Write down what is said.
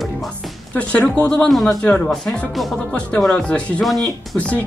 おります。シェルコード1のナチュラルは染色を施しておらず、非常に薄い。